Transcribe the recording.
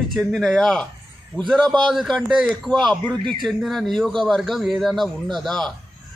చెందినయా? హుజూరాబాద్ కంటే ఎక్కువ అభివృద్ధి చెందిన నియోజకవర్గం ఏదైనా ఉన్నదా?